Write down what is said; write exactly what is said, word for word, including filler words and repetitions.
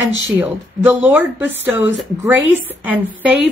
And shield. The Lord bestows grace and favor.